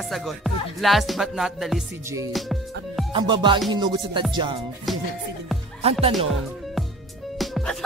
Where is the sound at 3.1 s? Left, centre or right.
Centre.